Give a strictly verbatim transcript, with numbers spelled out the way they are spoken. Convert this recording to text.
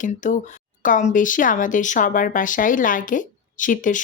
কিন্তু কম বেশি আমাদের সবার বাসায় লাগে শীতের।